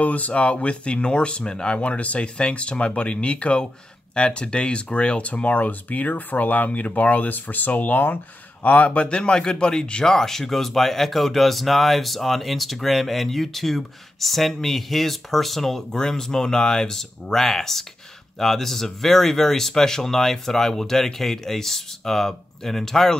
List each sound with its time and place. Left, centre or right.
0.0 s speech: left
8.6 s a man's voice: left; by 23.1 s centre